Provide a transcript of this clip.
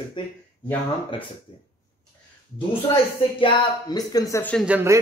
सकते, यहां हम रख सकते हैं। दूसरा, इससे क्या मिसकंसेप्शन जनरेट